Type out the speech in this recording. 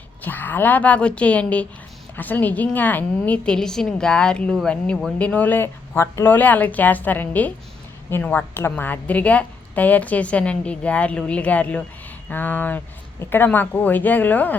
చాలా బాగా వచ్చాయండి. అసలు నిజంగా అన్నీ తెలిసిన గారెలు అన్నీ వండినోళ్ళే హోటలోలే అలా చేస్తారండి. నేను వట్ల మాదిరిగా తయారు చేశానండి గారెలు, ఉల్లిగారెలు. ఇక్కడ మాకు వైజాగ్లో.